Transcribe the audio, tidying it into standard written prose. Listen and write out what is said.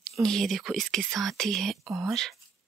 ये देखो इसके साथ ही है और।